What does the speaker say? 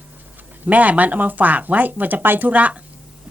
แม่มันเอามาฝากไว้ว่าจะไปธุระ